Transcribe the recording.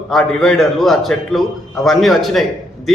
ఆ డివైడర్లు, ఆ చెట్లు అవన్నీ వచ్చినాయి.